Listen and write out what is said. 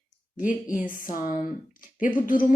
Bir insan ve bu durumu.